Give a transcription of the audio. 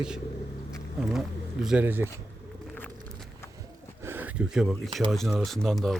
Ama düzelecek. Göke bak, iki ağacın arasından da.